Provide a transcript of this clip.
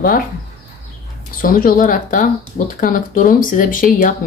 Var. Sonuç olarak da bu tıkanık durum size bir şey yapmıyor.